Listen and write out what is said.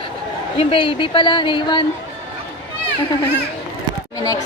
Yung baby pala, naiwan. Next.